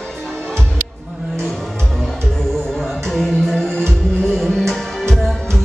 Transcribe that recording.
ไม่ต้องกลัวเพลงลืมรัก